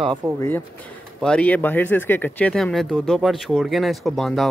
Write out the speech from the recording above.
साफ़ हो गई है। पर ये बाहर से इसके कच्चे थे, हमने दो दो पर छोड़ के ना इसको बांधा।